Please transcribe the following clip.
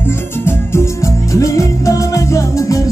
Linda, bella mujer.